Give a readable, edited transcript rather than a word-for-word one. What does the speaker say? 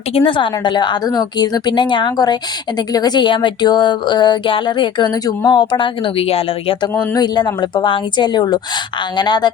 ഒട്ടിക്കുന്ന സാധനം ഉണ്ടല്ലോ, അത് നോക്കിയിരുന്നു. പിന്നെ ഞാൻ കുറേ എന്തെങ്കിലുമൊക്കെ ചെയ്യാൻ പറ്റുമോ, ഗാലറിയൊക്കെ ഒന്ന് ചുമ്മാ ഓപ്പണാക്കി നോക്കി. ഗാലറിക്കകത്തൊന്നും ഒന്നുമില്ല, നമ്മളിപ്പോൾ വാങ്ങിച്ചതല്ലേ ഉള്ളൂ. അങ്ങനെ.